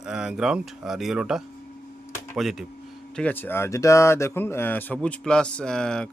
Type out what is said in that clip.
Ground আর ইয়েলোটা positive, ঠিক আছে। আর যেটা দেখুন সবুজ প্লাস।